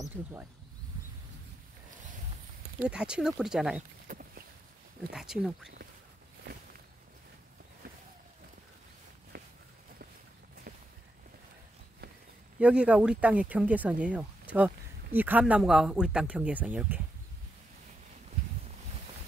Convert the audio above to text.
엄청 좋아요. 이거 다 칡넝쿨이잖아요. 이거 다 칡넝쿨. 여기가 우리 땅의 경계선이에요. 이 감나무가 우리 땅 경계선 이렇게.